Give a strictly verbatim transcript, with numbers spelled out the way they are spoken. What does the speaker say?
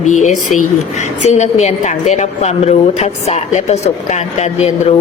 บี เอส ซี ซึ่งนักเรียนต่างได้รับความรู้ทักษะและประสบการณ์การเรียนรู้